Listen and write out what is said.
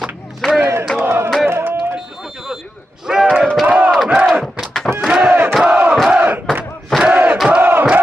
Житомир! Житомир! Житомир! Житомир!